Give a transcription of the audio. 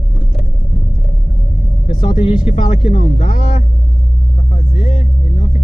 Pessoal, tem gente que fala que não dá pra fazer, ele não fica.